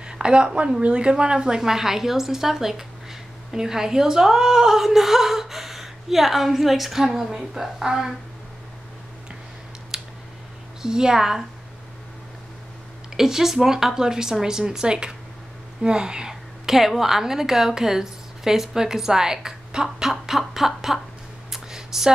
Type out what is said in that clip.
I got one really good one of like my high heels and stuff, like my new high heels. Oh no! Yeah, he likes climbing on me, but yeah. It just won't upload for some reason. It's like, okay, well, I'm gonna go because Facebook is like pop, pop, pop, pop, pop. So.